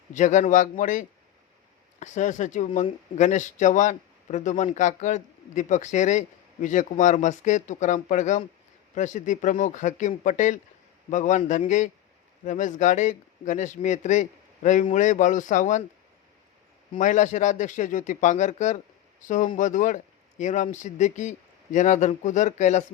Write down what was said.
जगन वाघमोडे, सहसचिव गणेश चव्हाण, प्रद्युमन काकड, दीपक शेरे, विजयकुमार म्हस्के, तुकाराम पडगम, प्रसिद्धी प्रमुख हकीम पटेल, भगवान धनगे, रमेश गाडे, गणेश मेत्रे, रवी मुळे, बाळू सावंत, महिला शहराध्यक्ष ज्योती पांगरकर, सोहम बदवड, इम्रान सिद्दीकी, जनार्दन कुदर, कैलास.